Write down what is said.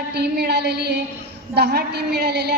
Team मिळालेली आहे, 10 team मिळालेल्या.